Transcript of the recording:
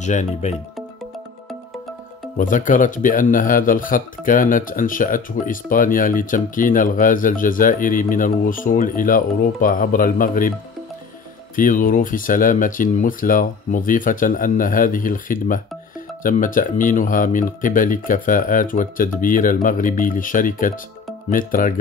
الجانبين. وذكرت بأن هذا الخط كانت أنشأته إسبانيا لتمكين الغاز الجزائري من الوصول إلى أوروبا عبر المغرب في ظروف سلامة مثلى، مضيفة أن هذه الخدمة تم تأمينها من قبل كفاءات والتدبير المغربي لشركة.